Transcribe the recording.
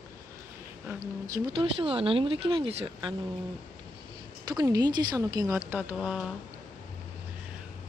地元の人が何もできないんですよ。特にリンジーさんの件があった後は。